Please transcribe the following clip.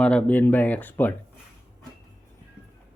મારા બેનભાઈ એક્સપર્ટ.